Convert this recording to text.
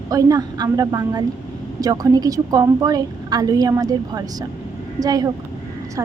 ওই না, আমরা বাঙালি, যখনই কিছু কম পড়ে আলুই আমাদের ভরসা। যাই হোক।